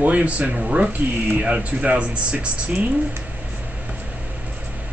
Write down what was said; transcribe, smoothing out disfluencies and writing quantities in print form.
Williamson rookie out of 2016.